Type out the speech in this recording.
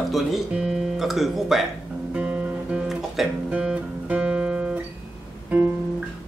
ตัวนี้ก็คือคู่8 octave.